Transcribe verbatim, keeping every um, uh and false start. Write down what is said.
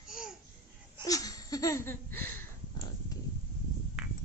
Okay.